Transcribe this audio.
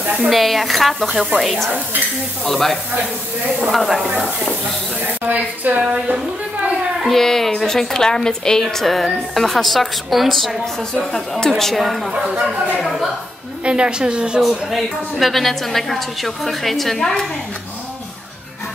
Nee, hij gaat nog heel veel eten. Allebei. Allebei. Heeft je moeder bij haar? Jee, we zijn klaar met eten. En we gaan straks ons toetje. En daar is een Zazu. We hebben net een lekker toetje opgegeten.